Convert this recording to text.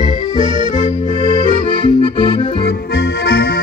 (no speech)